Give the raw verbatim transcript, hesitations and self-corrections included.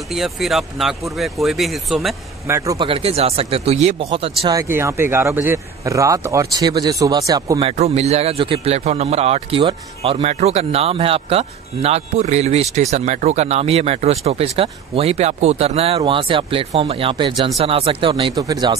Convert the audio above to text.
है, फिर आप नागपुर में कोई भी हिस्सों में मेट्रो पकड़ के जा सकते हैं। तो ये बहुत अच्छा है कि यहाँ पे ग्यारह बजे रात और छह बजे सुबह से आपको मेट्रो मिल जाएगा, जो कि प्लेटफॉर्म नंबर आठ की ओर। और मेट्रो का नाम है आपका नागपुर railway station, metro का नाम ही है मेट्रो स्टॉपेज का। वहीं पे आपको उतरना है और वहां से आप प्लेटफॉर्म यहाँ पे जंक्शन आ सकते हैं और नहीं तो फिर जा।